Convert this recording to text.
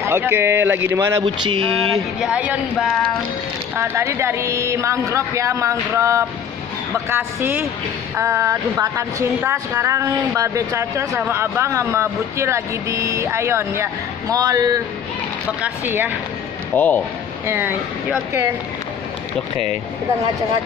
Oke, lagi di mana Buci? Lagi di Aeon, Bang. Tadi dari Mangrove ya, Mangrove Bekasi, Jembatan Cinta. Sekarang Babe Caca sama Abang sama Buci lagi di Aeon ya, Mall Bekasi ya. Oh. Ya, oke. Oke. Kita ngaca-ngaca.